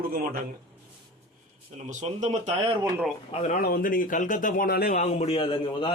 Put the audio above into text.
கொடுக்க மாட்டாங்க. நம்ம சொந்தமாக தயார் பண்ணுறோம். அதனால் வந்து நீங்கள் கல்கத்தா போனாலே வாங்க முடியாதுங்க.